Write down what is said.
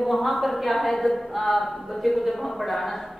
वहाँ पर क्या है, जब बच्चे को जब हम पढ़ाना।